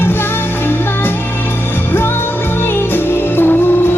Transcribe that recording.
รักได้ไหม เพราะมันยิ่งปวด